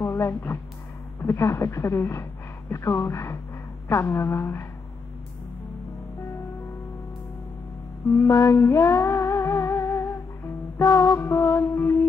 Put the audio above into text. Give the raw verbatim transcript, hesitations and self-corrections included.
Lent, to the Catholics, that is, is called Carnival. Manhã tão bonita.